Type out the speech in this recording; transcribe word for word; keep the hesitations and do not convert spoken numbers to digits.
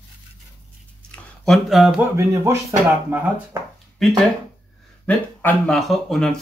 Und äh, wenn ihr Wurstsalat macht, bitte nicht anmachen und dann.